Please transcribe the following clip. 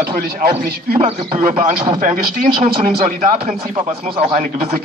Natürlich auch nicht über Gebühr beansprucht werden. Wir stehen schon zu dem Solidarprinzip, aber es muss auch eine gewisse